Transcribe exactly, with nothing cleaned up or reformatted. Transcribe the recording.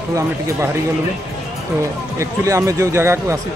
ଆମେ ଟିକେ ବାହାରି ଗଲୁଣି। ତ ଆକ୍ଚୁଆଲି ଆମେ ଯେଉଁ ଜାଗାକୁ ଆସି।